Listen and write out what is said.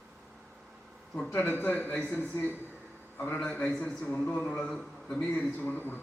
തൊട്ടടുത്ത് ലൈസൻസ്, അവരുടെ ലൈസൻസ് ഉണ്ടോ എന്നുള്ളത് ക്രമീകരിച്ചുകൊണ്ട് കൊടുക്കും.